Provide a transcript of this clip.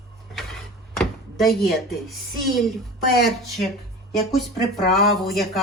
Даєте сіль, перчик, якусь приправу, яка